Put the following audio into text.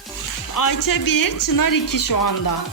Ayça 1, Çınar 2 şu anda.